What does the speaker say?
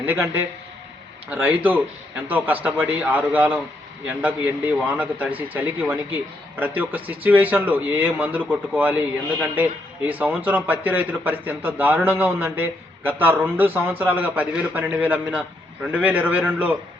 ఎందుకంటే రైతు ఎంతో కష్టపడి ఆరుగాలం ఎండకు ఎండి, వానకు తడిసి, చలికి వణికి ప్రతి ఒక్క సిచ్యువేషన్లో ఏ ఏ మందులు కొట్టుకోవాలి. ఎందుకంటే ఈ సంవత్సరం పత్తి రైతుల పరిస్థితి ఎంత దారుణంగా ఉందంటే గత 2 సంవత్సరాలుగా 10,000 12,000 అమ్మిన 2022లో.